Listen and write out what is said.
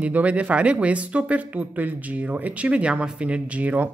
Dovete fare questo per tutto il giro e ci vediamo a fine giro.